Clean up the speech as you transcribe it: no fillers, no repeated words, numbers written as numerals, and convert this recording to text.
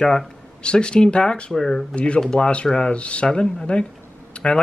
Got 16 packs where the usual blaster has 7, I think. And like